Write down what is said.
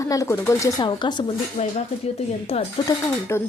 వాహనాలు కొనుగోలు చేసే అవకాశం ఉంది. వైవాహిక జీవితం ఎంతో అద్భుతంగా ఉంటుంది.